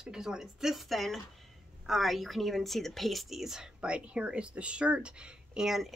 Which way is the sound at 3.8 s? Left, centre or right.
Right.